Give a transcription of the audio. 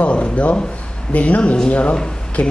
Ricordo del nomignolo che